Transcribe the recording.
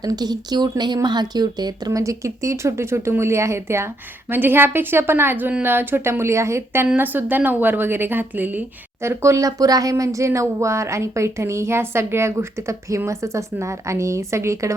कारण की ही क्यूट नाही, ही महा क्यूट आहे. तर म्हणजे किती छोटे छोटे मुली आहेत ह्या, म्हणजे ह्यापेक्षा पण अजून छोट्या मुली आहेत, त्यांनासुद्धा नऊवार वगैरे घातलेली. तर कोल्हापूर आहे म्हणजे नऊवार आणि पैठणी ह्या सगळ्या गोष्टी तर फेमसच असणार आणि सगळीकडे.